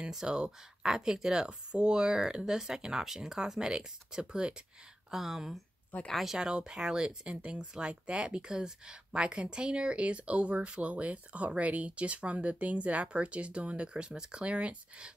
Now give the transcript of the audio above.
And so I picked it up for the second option, cosmetics, to put like eyeshadow palettes and things like that, because my container is overfloweth already just from the things that I purchased during the Christmas clearance.